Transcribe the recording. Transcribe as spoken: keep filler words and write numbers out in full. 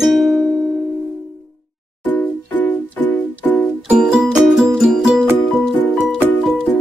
(no speech)